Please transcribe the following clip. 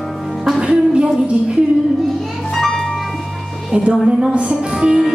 Un clown bien ridicule, et dont les noms s'écrit.